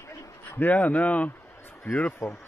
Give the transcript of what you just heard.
Yeah, no, it's beautiful.